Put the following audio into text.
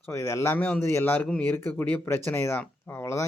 So இது எல்லாமே வந்து எல்லாருக்கும் இருக்கக்கூடிய பிரச்சனை தான். அவ்வளோதான்.